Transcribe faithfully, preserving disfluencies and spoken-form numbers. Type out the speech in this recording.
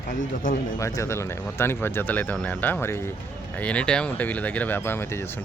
పది జతలు ఉన్నాయి. పది జతలు ఉన్నాయి. మొత్తానికి పది జతలు అయితే ఉన్నాయంట. మరి ఎనీ టైం ఉంటే వీళ్ళ దగ్గర వ్యాపారం అయితే చేస్తుంటారు.